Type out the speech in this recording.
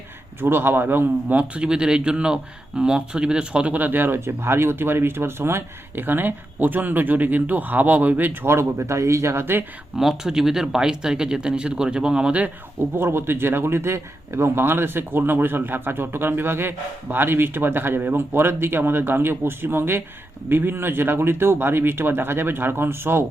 ঝোড়ো হাওয়া এবং মৎস্যজীবীদের এই জন্য মৎস্যজীবীদের সতর্কতা দেওয়া রয়েছে। ভারী অতি ভারী বৃষ্টিপাতের সময় এখানে প্রচণ্ড জোরে কিন্তু হাওয়া বইবে, ঝড় বইবে। তাই এই জায়গাতে মৎস্যজীবীদের 22 তারিখে যেতে নিষেধ করেছে। এবং আমাদের উপকূলবর্তী জেলাগুলিতে এবং বাংলাদেশের খুলনা, বরিশাল, ঢাকা, চট্টগ্রাম বিভাগে ভারী বৃষ্টিপাত দেখা যাবে এবং পরের দিকে আমাদের গাঙ্গেয় পশ্চিমবঙ্গে বিভিন্ন জেলাগুলিতেও ভারী বৃষ্টিপাত দেখা যাবে, ঝাড়খণ্ড সহ।